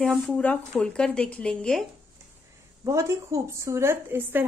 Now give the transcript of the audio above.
हम पूरा खोलकर देख लेंगे। बहुत ही खूबसूरत इस तरह।